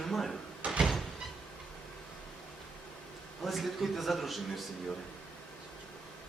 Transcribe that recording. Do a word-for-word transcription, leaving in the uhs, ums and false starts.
Маю. Але слідкуйте за дружиною, сеньоре.